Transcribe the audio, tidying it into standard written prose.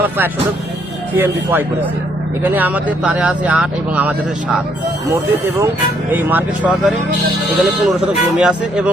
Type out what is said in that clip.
4 শতক সিএমবি ক্রয় করেছে। এখানে আমাদের তারে আছে 8 এবং আমাদের আছে 7। মসজিদ এবং এই মার্কেট সহকারে এখানে 15 শতক জমি আছে এবং।